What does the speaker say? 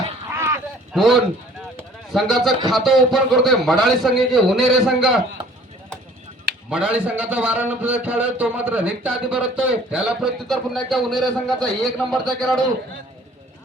कोण संघाचं खातं ओपन करतोय, मडाळी संघ की उन्हेरे संघ? मडाळी संघाचा 12 नंबरचा खेळाडू तो मात्र रिक्त हाती परततोय. त्याला प्रत्युत्तर पुन्हा एकदा उन्हेरे संघाचा 1 नंबरचा खेळाडू.